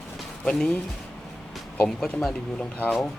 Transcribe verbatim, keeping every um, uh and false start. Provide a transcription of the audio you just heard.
วันนี้ผมก็จะมารีวิวรองเท้า